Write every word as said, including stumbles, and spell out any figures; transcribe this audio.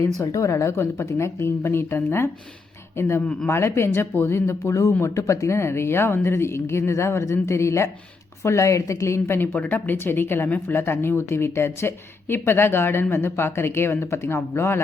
அப்படின்னு சொல்லிட்டு ஓரளவுக்கு வந்து பார்த்திங்கன்னா க்ளீன் பண்ணிட்டு இருந்தேன். இந்த மழை பெஞ்ச போது இந்த புழு மட்டும் பார்த்திங்கன்னா நிறையா வந்துடுது. எங்கேருந்து தான் வருதுன்னு தெரியல. ஃபுல்லாக எடுத்து க்ளீன் பண்ணி போட்டுட்டு அப்படியே செடிக்கு எல்லாமே ஃபுல்லாக தண்ணி ஊற்றி விட்டாச்சு. இப்போ தான் கார்டன் வந்து பார்க்குறக்கே வந்து பார்த்திங்கன்னா அவ்வளோ அழகாக.